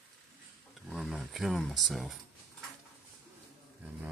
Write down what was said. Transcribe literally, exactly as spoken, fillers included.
To where I'm not killing myself. And, uh,